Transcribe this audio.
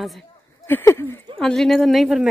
से। अंजलि ने तो नहीं, पर मैं।